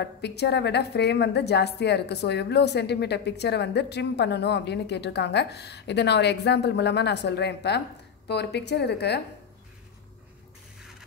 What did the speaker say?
பிக்சரை விட ஃப்ரேம் வந்து ஜாஸ்தியாக இருக்குது. ஸோ எவ்வளோ சென்டிமீட்டர் பிக்சரை வந்து ட்ரிம் பண்ணணும் அப்படின்னு கேட்டிருக்காங்க. இது நான் ஒரு எக்ஸாம்பிள் மூலமாக நான் சொல்கிறேன். இப்போ ஒரு பிக்சர் இருக்குது.